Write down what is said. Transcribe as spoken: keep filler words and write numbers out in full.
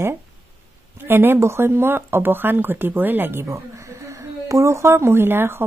এনে বৈষম্যৰ অৱসান ঘটিবই লাগিব। পুৰুষৰ মহিলাৰ।